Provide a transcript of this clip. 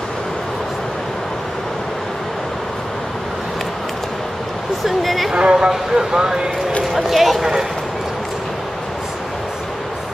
進んでね。オッケー。